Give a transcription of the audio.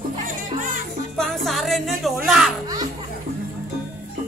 Pang sarene dolar.